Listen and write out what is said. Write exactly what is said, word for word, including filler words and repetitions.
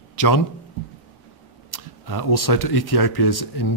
John. Uh, also to Ethiopia's.